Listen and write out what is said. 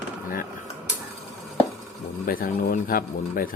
นะ หมุนไปทางโน้นครับ หมุนไป